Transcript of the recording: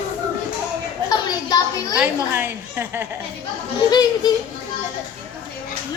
Hi mo, hi.